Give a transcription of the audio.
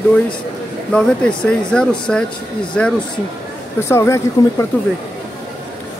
2, 96, 07 e 05. Pessoal, vem aqui comigo para tu ver.